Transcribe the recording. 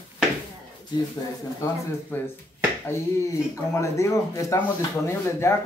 Sí, ustedes, entonces, pues, ahí, como les digo, estamos disponibles ya.